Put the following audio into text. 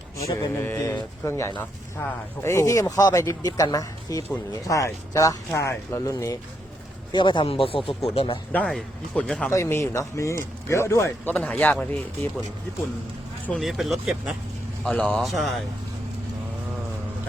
มันจะเป็น MG เครื่องใหญ่เนาะ ใช่หก เอ้ยที่มันเข้าไป drift drift กันไหมที่ญี่ปุ่นอย่างงี้ ใช่ ใช่ปะ ใช่ รถรุ่นนี้พี่เอาไปทำโบโซซุกุได้ไหม ได้ญี่ปุ่นก็ทำ ก็ยังมีอยู่เนาะ มีเยอะด้วย รถมันหายากไหมพี่ที่ญี่ปุ่น ญี่ปุ่นช่วงนี้เป็นรถเก็บนะ อ๋อเหรอ ใช่ อ๋อ